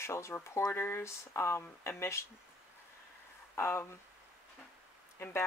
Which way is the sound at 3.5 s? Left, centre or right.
Left.